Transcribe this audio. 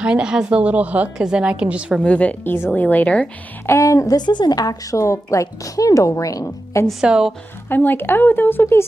Kind that has the little hook, because then I can just remove it easily later. And this is an actual like candle ring. And so I'm like, oh, those would be